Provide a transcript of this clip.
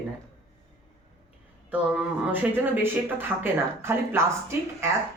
তো সেই জন্য বেশি একটা থাকে না, খালি প্লাস্টিক এত।